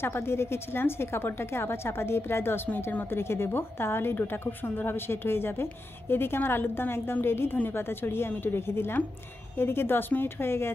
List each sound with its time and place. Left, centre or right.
0.0 s a woman's voice: left